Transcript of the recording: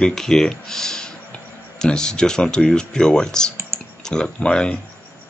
Click here and you just want to use pure white like my.